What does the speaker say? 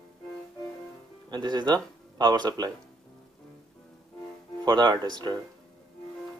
And this is the power supply for the hard disk drive.